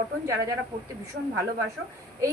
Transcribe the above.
Cotton যারা যারা পরতে ভীষণ ভালোবাসো, এই।